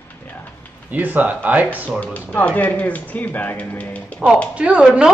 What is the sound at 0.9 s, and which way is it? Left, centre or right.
Speech, right.